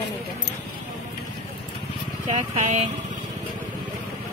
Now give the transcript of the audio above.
क्या खाएं?